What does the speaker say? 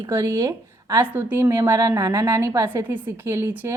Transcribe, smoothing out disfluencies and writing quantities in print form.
કરીએ. આ સ્તુતિ મેં મારા નાના નાની પાસેથી શીખેલી છે.